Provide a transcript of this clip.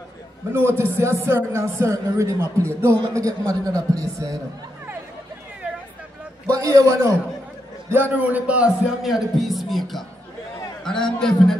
I notice a certain and certain rhythm I play. Don't let me get mad in another place here, you know. But here we now. The unruly boss and me are the peacemaker. And I'm definitely